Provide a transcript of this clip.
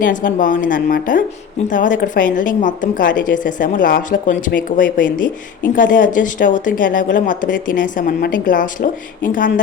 కానీ బాగుంది అనమాట. తర్వాత ఇక్కడ ఫైనల్లీ ఇంక మొత్తం ఖాళీ చేసేసాము. లాస్ట్లో కొంచెం ఎక్కువైపోయింది, ఇంకా అదే అడ్జస్ట్ అవుతూ ఇంకా ఎలాగోలా మొత్తం అయితే తినేసామన్నమాట. ఇంక లాస్ట్లో ఇంకా అందరం.